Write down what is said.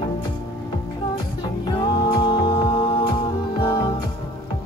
'Cause in your love.